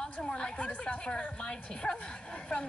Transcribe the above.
Dogs are more likely to suffer my teeth. From.